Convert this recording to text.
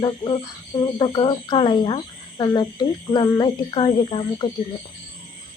ഇതൊക്കെ കളയുക. എന്നിട്ട് നന്നായിട്ട് കഴുകാം മുക്കുറ്റിനെ.